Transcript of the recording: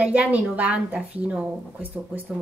Dagli anni 90 fino a questo